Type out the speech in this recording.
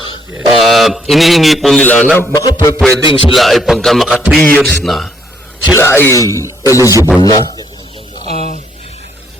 Inihingi po nila na baka po pwedeng sila ay pagka maka 3 years na, sila ay eligible na.